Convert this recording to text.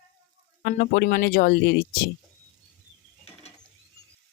সামান্য পরিমাণে জল দিয়ে দিচ্ছি।